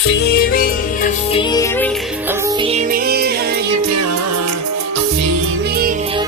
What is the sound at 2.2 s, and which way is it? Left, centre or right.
Music, centre.